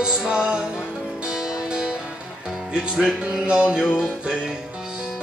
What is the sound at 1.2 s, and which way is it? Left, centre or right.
Music, right.